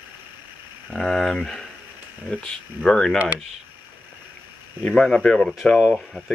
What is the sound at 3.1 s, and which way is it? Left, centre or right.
Speech, right.